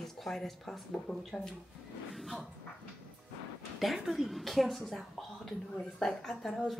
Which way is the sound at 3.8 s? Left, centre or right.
Centre.